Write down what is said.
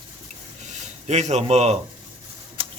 여기서 뭐.